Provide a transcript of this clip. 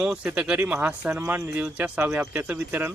शेतकरी महासन्मान निधीच्या सहाव्या हप्त्याचं वितरण.